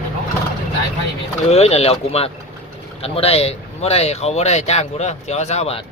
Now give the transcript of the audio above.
สายไฟไหม เอ้ยนั่นแหล้วกูมาก กันบ่ได้เขาบ่ได้จ้างกูเด้อเสีย20 บาท